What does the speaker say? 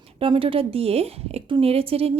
টমেটোটা দিয়ে একটু নেড়ে চেড়ে।